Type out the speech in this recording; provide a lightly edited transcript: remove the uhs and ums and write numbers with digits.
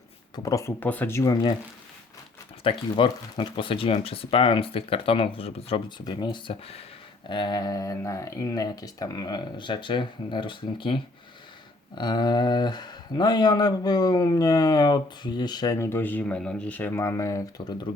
Po prostu posadziłem je w takich workach, znaczy posadziłem, przesypałem z tych kartonów, żeby zrobić sobie miejsce na inne jakieś tam rzeczy, na roślinki. No i one były u mnie od jesieni do zimy. No dzisiaj mamy, który drugi.